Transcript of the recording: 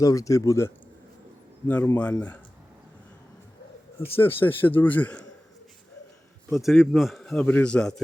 Завжди буде нормально. А це все ще, друзі, потрібно обрізати.